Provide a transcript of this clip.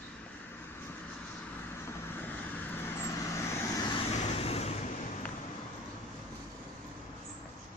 (no speech)